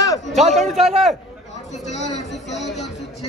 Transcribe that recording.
चल चल चल। 804, 807, 806।